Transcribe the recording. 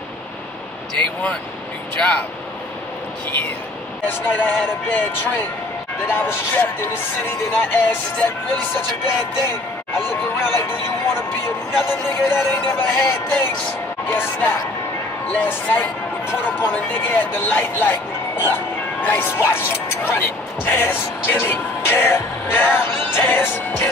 Day one, new job. Yeah. Last night I had a bad dream that I was trapped in the city. Then I asked, is that really such a bad thing? I look around like, do you want to be another nigga that ain't never had things? Guess not. Last night, we put up on a nigga at the light like, nice watch, run it. Hands in the air now, hands in.